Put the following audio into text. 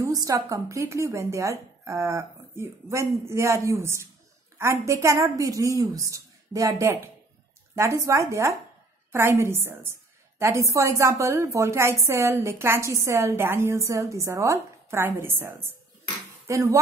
Used up completely when they are used, and they cannot be reused. They are dead. That is why they are primary cells. That is, for example, voltaic cell, Leclanche cell, Daniel cell, these are all primary cells. Then